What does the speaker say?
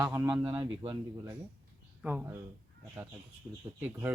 সন্মান জনাই বিহুৱান দিব লাগে। আৰু এটা এটা গছপুলি প্ৰত্যেক ঘৰে।